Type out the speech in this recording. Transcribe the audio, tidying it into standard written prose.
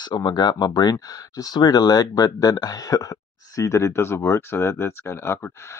Oh my god, my brain. Just wear the leg, but then I see that it doesn't work, so that's kind of awkward.